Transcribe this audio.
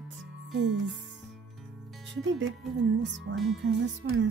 Should be bigger than this one because this one